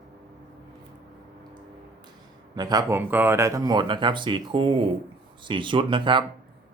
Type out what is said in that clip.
นะครับผมก็ได้ทั้งหมดนะครับ4คู่4ชุดนะครับ